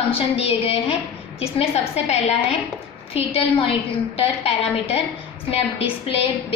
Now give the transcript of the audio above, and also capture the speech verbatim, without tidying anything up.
Function दिए गए हैं, जिसमें सबसे पहला है fetal monitor parameter. इसमें आप डिस्प्ले।